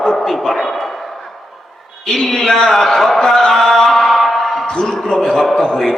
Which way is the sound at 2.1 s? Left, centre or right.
Centre.